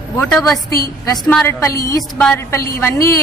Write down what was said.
ఓటో బస్తీ, west Marredpally, east Marredpally ఇవన్నీ